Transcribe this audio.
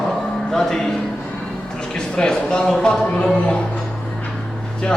Дати їй трошки стресу. В даному випадку ми робимо.